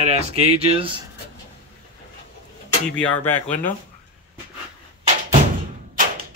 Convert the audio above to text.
S gauges, PBR back window.